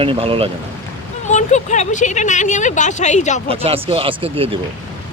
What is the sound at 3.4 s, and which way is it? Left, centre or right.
Speech, centre.